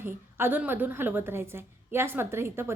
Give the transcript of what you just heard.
अधूनमधून हलवत राहायचं आहे. गॅस मात्र इथं.